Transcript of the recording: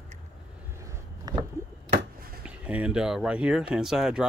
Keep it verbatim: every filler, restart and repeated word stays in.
And, uh, right here inside, drive.